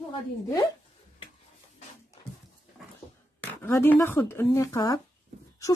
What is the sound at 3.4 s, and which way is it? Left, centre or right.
Speech, centre.